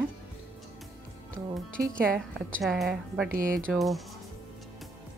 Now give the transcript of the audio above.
तो ठीक है, अच्छा है। बट ये जो